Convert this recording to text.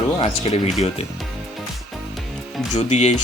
আজকের এই ভিডিওতে। যদি এই